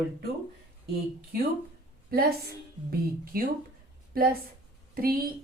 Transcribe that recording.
To a cube plus b cube plus 3.